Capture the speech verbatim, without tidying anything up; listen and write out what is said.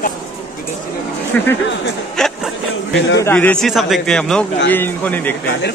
विदेशी सब देखते हैं हम लोग, ये इनको नहीं देखते हैं।